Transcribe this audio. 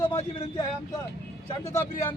माझी विनंती आहे, आमचा शांतता प्रिय.